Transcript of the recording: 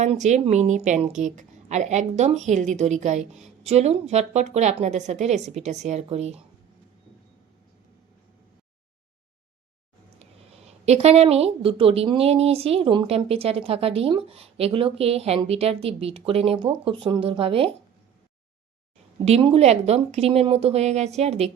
লাঞ্চে mini pancake আর একদম healthy তরিকায়। চলুন ঝটপট করে আপনাদের সাথে রেসিপিটা শেয়ার করি। এখানে আমি দুটো ডিম নিয়ে নিয়েছি, রুম টেম্পারেচারে থাকা ডিম। এগুলোকে হ্যান্ড বিটার দিয়ে বিট করে নেব খুব সুন্দরভাবে। ডিমগুলো একদম ক্রিমের মতো হয়ে গেছে আর দেখতে।